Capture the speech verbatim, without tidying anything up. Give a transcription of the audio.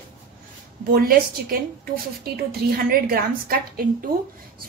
Boneless chicken two fifty to three hundred grams cut into